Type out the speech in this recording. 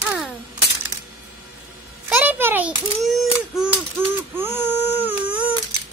Ah. Peraí, peraí.